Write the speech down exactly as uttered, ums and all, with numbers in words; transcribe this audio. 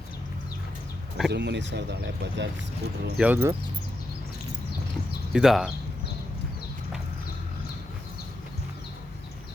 ವಜ್ರಮುನಿ ಸರ್ದು ಹಳೆ ಬಜಾಜ್ ಸ್ಕೂಟ್ರು. ಯಾವುದು ಇದಾ?